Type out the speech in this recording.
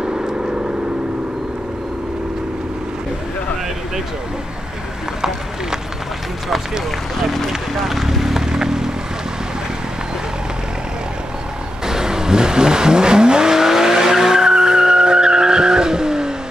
Nee, dat leek zo.